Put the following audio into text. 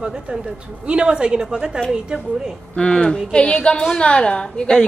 Kuwa gatandatu nyine wese agenda kuwa gatanu yitegure. Yiga mu ntara, yiga.